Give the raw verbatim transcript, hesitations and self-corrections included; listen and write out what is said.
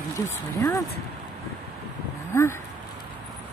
Идет вариант. Ага.